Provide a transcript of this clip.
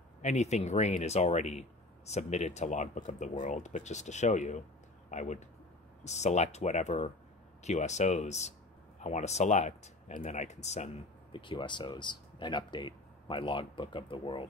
Anything green is already submitted to Logbook of the World, but just to show you, I would select whatever QSOs I want to select, and then I can send the QSOs and update my Logbook of the World.